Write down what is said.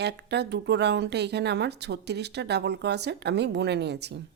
একটা দুটো রাউন্ডে এখানে আমার 36টা ডাবল ক্রসেট আমি বুনে নিয়েছি।